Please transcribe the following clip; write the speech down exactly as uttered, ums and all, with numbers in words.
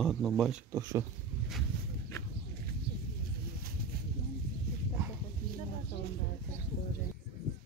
Ладно, бачу, то що. Мне особо нравится расположение.